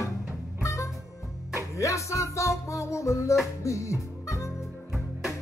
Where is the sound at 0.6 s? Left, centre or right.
Left.